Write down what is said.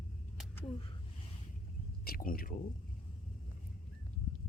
뒷공지로.